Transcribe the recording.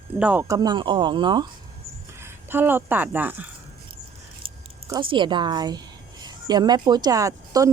ดอกกำลังออกเนาะ ถ้าเราตัดอ่ะ ก็เสียดาย เดี๋ยวแม่ปุ๊จะต้น